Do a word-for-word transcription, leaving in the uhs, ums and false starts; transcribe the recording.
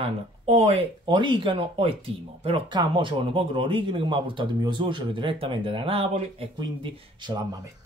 O è origano o è timo, però qua mo c'ho un po' di origano che mi ha portato mio suocero direttamente da Napoli e quindi ce l'ha mettere.